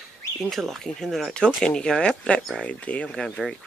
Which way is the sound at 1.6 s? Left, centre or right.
Centre.